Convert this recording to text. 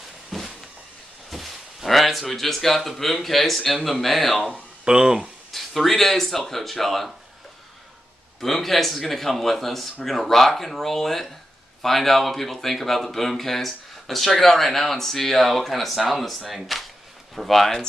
All right, so we just got the Boomcase in the mail. Boom. 3 days till Coachella. Boomcase is gonna come with us. We're gonna rock and roll it, find out what people think about the Boomcase. Let's check it out right now and see what kind of sound this thing provides.